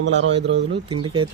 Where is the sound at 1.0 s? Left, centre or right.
Centre.